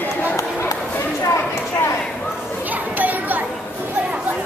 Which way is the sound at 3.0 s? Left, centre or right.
Right.